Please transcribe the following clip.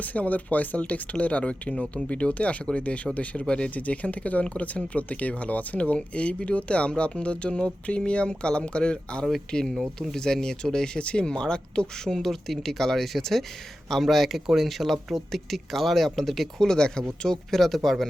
আমাদের ফয়সাল টেক্সটাইলের আরও একটি নতুন ভিডিওতে। আশা করি দেশ ও দেশের বাইরে যে যেখান থেকে জয়েন করেছেন প্রত্যেকেই ভালো আছেন। এবং এই ভিডিওতে আমরা আপনাদের জন্য প্রিমিয়াম কালামকারের আরও একটি নতুন ডিজাইন নিয়ে চলে এসেছি। মারাত্মক সুন্দর তিনটি কালার এসেছে। আমরা এক এক করে ইনশাল্লাহ প্রত্যেকটি কালারে আপনাদেরকে খুলে দেখাবো, চোখ ফেরাতে পারবেন।